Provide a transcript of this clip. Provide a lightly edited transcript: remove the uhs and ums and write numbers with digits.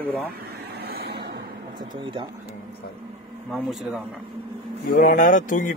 இருக்கிறோம். ஒருத்தன் தூங்கிட்டான். நான் முடிச்சுட்டு தான் வந்தேன். இவ்வளோ நேரம் தூங்கி.